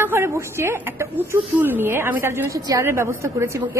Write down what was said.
ঘরে বসছে একটা উঁচু টুল নিয়ে, আমি তার জন্য সে চেয়ারের ব্যবস্থা করেছি এবং।